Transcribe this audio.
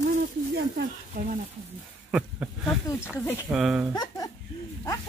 Mana qizni ham tortib qo'y, mana qizni. Sotuvchi qiz ekan.